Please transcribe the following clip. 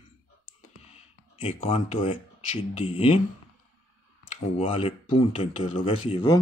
E quanto è CD? Uguale punto interrogativo.